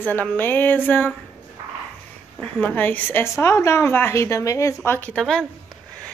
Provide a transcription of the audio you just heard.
Na mesa. Mas é só dar uma varrida mesmo. Ó, aqui, tá vendo?